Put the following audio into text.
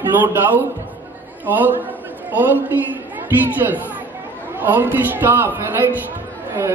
No doubt, all the teachers, all the staff, allied.